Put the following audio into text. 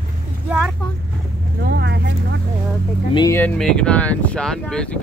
Your phone? No, I have not taken. Me and Meghna and Shan basically.